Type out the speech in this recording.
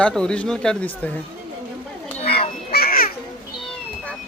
Cat, original cat दिसतंय हे.